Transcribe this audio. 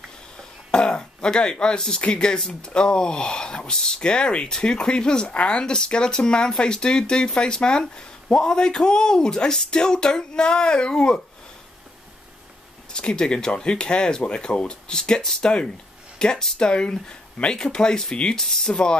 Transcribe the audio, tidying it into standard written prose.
Okay, let's just keep getting some... Oh, that was scary. Two creepers and a skeleton man face dude, dude face man. What are they called? I still don't know. Just keep digging, John. Who cares what they're called? Just get stone. Get stone. Make a place for you to survive.